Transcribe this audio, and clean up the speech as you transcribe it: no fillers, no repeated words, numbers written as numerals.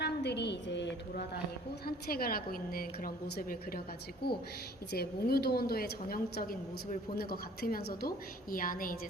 사람들이 이제 돌아다니고 산책을 하고 있는 그런 모습을 그려가지고 이제 몽유도원도의 전형적인 모습을 보는 것 같으면서도 이 안에 이제